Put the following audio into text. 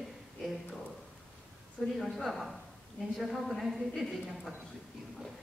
ソリードの人は、年収が高くないせいで税金がかかってくるっていうような。